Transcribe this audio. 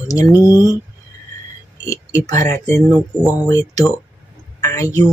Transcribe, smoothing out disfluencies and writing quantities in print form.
Nyeni ibaratnya nuku wong wedok ayu.